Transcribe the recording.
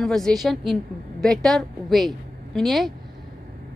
Conversation in better way, in a.